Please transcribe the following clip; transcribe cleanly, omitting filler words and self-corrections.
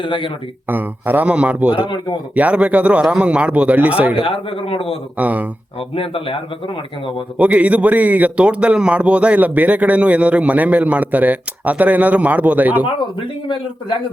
ಇದ್ರಾಗ ಏನೊಟ್ಟಿಗೆ. ಆರಾಮಾಗಿ ಮಾಡ್ಬೋದು. ಆರಾಮ್ ಮಾಡ್ಕೊಬೋದು. ಯಾರು ಬೇಕಾದ್ರೂ ಆರಾಮಾಗಿ ಮಾಡ್ಬೋದು ಹಳ್ಳಿ ಸೈಡ್. ಯಾರು ಬೇಕಾದ್ರೂ ಮಾಡ್ಬೋದು. ಒಬ್ನೇ ಅಂತಲ್ಲ, ಯಾರು ಬೇಕಾದ್ರೂ ಮಾಡ್ಕೊಂಡ್ ಹೋಗ್ಬೋದು. ಓಕೆ, ಇದು ಬರೀ ಈಗ ತೋಟದಲ್ಲಿ ಮಾಡ್ಬೋದಾ, ಇಲ್ಲ ಬೇರೆ ಕಡೆನೂ ಏನಾದ್ರು ಮನೆ ಮೇಲೆ ಮಾಡ್ತಾರೆ, ಆ ಥರ ಏನಾದ್ರು ಮಾಡ್ಬೋದಾ ಇದು? ಮಾಡ್ಬೋದು, ಬಿಲ್ಡಿಂಗ್ ಮೇಲೆ ಇರ್ತದೆ ಜಾಗ.